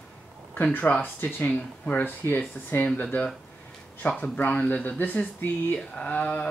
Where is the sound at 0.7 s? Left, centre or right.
Left.